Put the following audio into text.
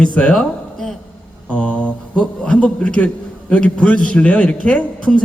재밌어요? 네. 뭐 한번 이렇게 여기 보여주실래요? 이렇게 품새.